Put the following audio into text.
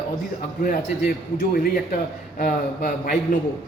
অধীর আগ্রহে আছে যে পুজো এলেই একটা বাইক নেবো।